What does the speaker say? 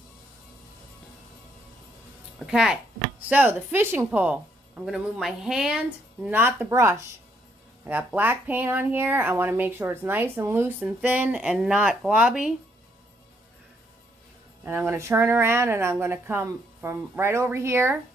Okay, so the fishing pole. I'm going to move my hand, not the brush. I got black paint on here. I want to make sure it's nice and loose and thin and not globby. And I'm going to turn around and I'm going to come from right over here.